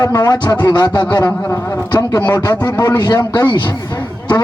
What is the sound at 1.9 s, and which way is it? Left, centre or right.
A man's voice, left.